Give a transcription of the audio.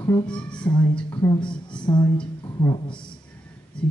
Cross, side, cross, side, cross. So you